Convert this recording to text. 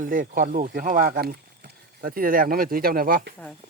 เลขคลอดลูกที่เขาว่ากันแต่ที่แรกน้องไม่ตุ้ยจำได้ปะ ค่ะ